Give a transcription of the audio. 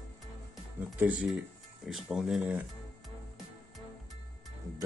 На тези изпълнения.